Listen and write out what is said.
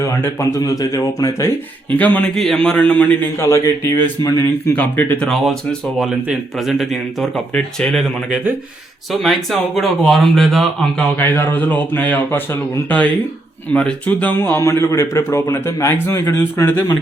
అంటే 19వ తేదీ ఓపెన్ అవుతాయి. ఇంకా మనకి ఎంఆర్ఎన్ మండి ఇంకా అలాగే టీవీఎస్ మండి ఇంకా అప్డేట్ అయితే రావాల్సింది. సో వాళ్ళు ఎంత ప్రజెంట్ అయితే ఎంతవరకు అప్డేట్ చేయలేదు మనకైతే. సో మ్యాక్సిమం అవి కూడా ఒక వారం లేదా ఇంకా ఒక 5-6 రోజుల్లో ఓపెన్ అయ్యే అవకాశాలు ఉంటాయి. మరి చూద్దాము ఆ మండీలు కూడా ఎప్పుడెప్పుడు ఓపెన్ అవుతాయి. మ్యాక్సిమం ఇక్కడ చూసుకున్నట్టయితే మనకి.